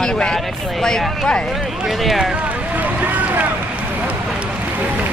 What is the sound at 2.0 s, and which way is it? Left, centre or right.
Speech, centre.